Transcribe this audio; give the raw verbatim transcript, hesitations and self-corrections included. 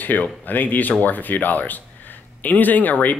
Too. I think these are worth a few dollars. Anything Arabian.